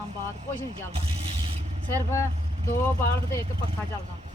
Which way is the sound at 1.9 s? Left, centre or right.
Centre.